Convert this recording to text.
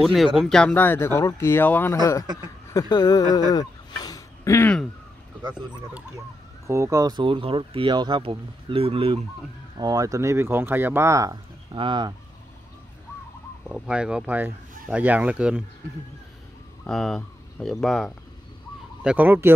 นี่ผมจำได้แต่ของรถเกียวว่างั้นเถอะ โค90นี่ก็รถเกียร์ โค90ของรถเกียวครับผมลืมอ๋อไอตัวนี้เป็นของคายาบ้า ขออภัยขออภัยหลายอย่างเหลือเกิน คายาบ้า แต่ของรถเกียว